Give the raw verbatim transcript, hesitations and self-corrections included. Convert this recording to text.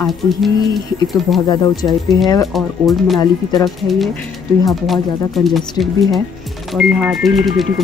आते ही एक तो बहुत ज़्यादा ऊंचाई पे है और ओल्ड मनाली की तरफ है ये, तो यहाँ बहुत ज़्यादा कंजस्टेड भी है। और यहाँ आते ही मेरी बेटी को।